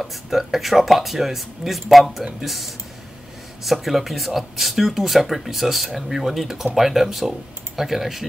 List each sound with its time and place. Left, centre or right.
0.0 s speech: centre